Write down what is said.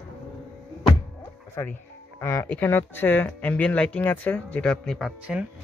Sorry, এখানে হচ্ছে ambient lighting আছে যেটা আপনি পাচ্ছেন।